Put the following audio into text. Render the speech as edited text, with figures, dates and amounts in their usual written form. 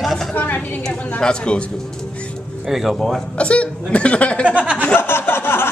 Conrad, he didn't get one last That's cool. It's cool. There you go, boy. That's it.